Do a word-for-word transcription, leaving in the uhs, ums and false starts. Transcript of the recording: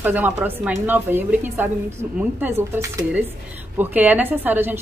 Fazer uma próxima em novembro e quem sabe muitos, muitas outras feiras, porque é necessário a gente